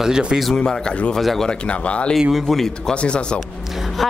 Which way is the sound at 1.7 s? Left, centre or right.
Left.